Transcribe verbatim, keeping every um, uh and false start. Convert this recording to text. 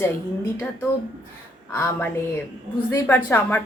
হিন্দিটা তো মানে বুঝতেই পারছো আমার।